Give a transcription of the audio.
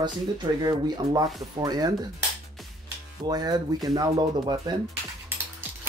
Pressing the trigger, we unlock the forend. Go ahead, we can now load the weapon.